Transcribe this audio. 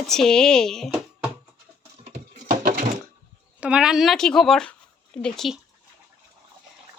আছে। তোমার রান্নার কি খবর দেখি।